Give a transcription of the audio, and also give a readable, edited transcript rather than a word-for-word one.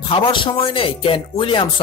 ভাবার সময় নেই কেন উইলিয়ামসন।